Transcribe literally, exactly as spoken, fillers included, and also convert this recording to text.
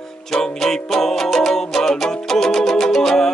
Ciągnij pomalutku.